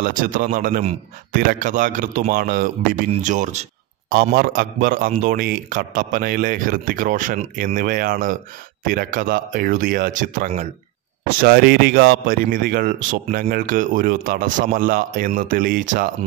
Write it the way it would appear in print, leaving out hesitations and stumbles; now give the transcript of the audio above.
ചലച്ചിത്ര നടനും തിരക്കഥാകൃത്തുമാണ് ബിബിൻ ജോർജ്. അമർ അക്ബർ അന്തോണി, കട്ടപ്പനയിലെ ഹൃത്തിക് റോഷൻ എന്നിവയാണ് തിരക്കഥ എഴുതിയ ചിത്രങ്ങൾ. ശാരീരിക പരിമിതികൾ സ്വപ്നങ്ങൾക്ക് ഒരു തടസ്സമല്ല എന്ന് തെളിയിച്ച.